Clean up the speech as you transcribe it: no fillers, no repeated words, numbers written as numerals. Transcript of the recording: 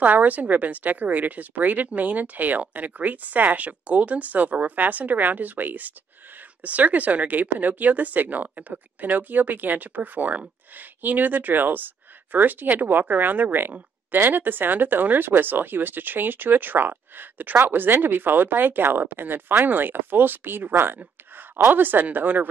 Flowers and ribbons decorated his braided mane and tail, and a great sash of gold and silver were fastened around his waist. The circus owner gave Pinocchio the signal, and Pinocchio began to perform. He knew the drills. First he had to walk around the ring. Then, at the sound of the owner's whistle, he was to change to a trot. The trot was then to be followed by a gallop, and then finally a full-speed run. All of a sudden, the owner